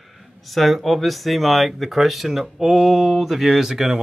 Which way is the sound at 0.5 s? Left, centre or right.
Centre.